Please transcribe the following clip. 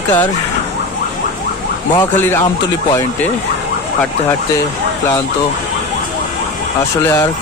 মহাখালীর আমতলী পয়েন্টে হাঁটতে হাঁটতে ক্লান্ত, আসলে আর।